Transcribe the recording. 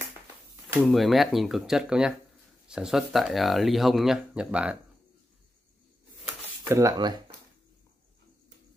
Full 10m, nhìn cực chất các nhá. Sản xuất tại Ly Hông nhá, Nhật Bản. Cân nặng này.